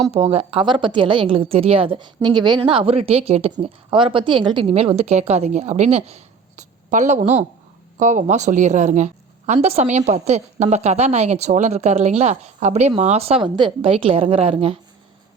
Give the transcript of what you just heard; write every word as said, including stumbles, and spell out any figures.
போங்க, அவரை பற்றியெல்லாம் எங்களுக்கு தெரியாது, நீங்கள் வேணும்னா அவர்கிட்டயே கேட்டுக்குங்க, அவரை பற்றி எங்கள்கிட்ட இனிமேல் வந்து கேட்காதீங்க அப்படின்னு பல்லவனும் கோபமாக சொல்லிடுறாருங்க. அந்த சமயம் பார்த்து நம்ம கதாநாயகன் சோழன் இருக்கார் இல்லைங்களா, அப்படியே மாசாக வந்து பைக்கில் இறங்குறாருங்க.